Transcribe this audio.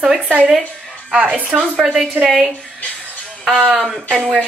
So excited. It's Tone's birthday today. And we're